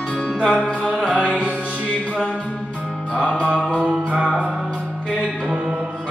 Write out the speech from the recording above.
だから一番卵かけご。